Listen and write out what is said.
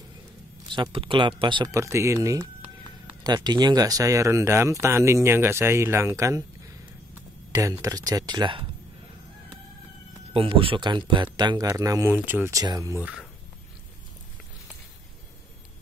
Sabut kelapa seperti ini tadinya nggak saya rendam, taninnya nggak saya hilangkan, dan terjadilah pembusukan batang karena muncul jamur.